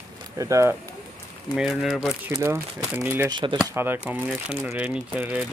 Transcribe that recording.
এটা মেরুনের উপর ছিল, এটা নীলের সাথে সাদার কম্বিনেশন, নিচে রেড।